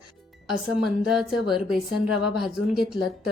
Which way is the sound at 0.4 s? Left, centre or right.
Centre.